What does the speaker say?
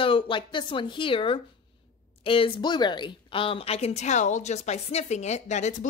So like this one here is blueberry. I can tell just by sniffing it that it's